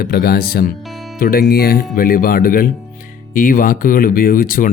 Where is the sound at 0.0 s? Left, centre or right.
Left.